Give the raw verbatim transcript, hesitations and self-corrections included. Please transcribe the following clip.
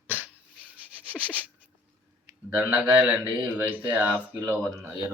దొండకాయలండి ఇవైతే half kilo వంద.